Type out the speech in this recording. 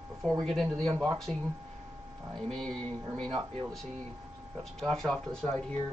Before we get into the unboxing, you may or may not be able to see, got some scotch off to the side here.